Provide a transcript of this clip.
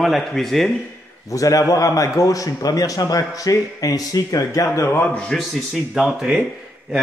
La cuisine. Vous allez avoir à ma gauche une première chambre à coucher ainsi qu'un garde-robe juste ici d'entrée.